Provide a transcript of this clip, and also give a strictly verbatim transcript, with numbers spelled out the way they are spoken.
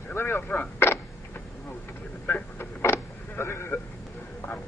Let me up front. Get in the back. I don't.